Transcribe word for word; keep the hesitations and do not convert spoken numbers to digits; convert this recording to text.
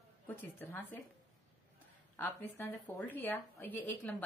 कुछ इस तरह से आपने इस तरह से फोल्ड किया और ये एक लंबाई।